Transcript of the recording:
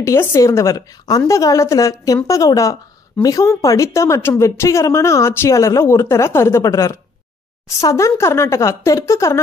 சேர்ந்தவர். அந்த காலத்துல கெம்பகவுடா மிகவும் படித்த மற்றும் வெற்றிகரமான ஆட்சியாளர்ல ஒருத்தரா கருதப்படுறார். சதர்ன் கர்நாடகா, தெற்கு.